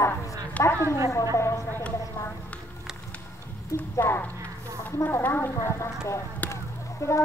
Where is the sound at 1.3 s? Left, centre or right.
Left.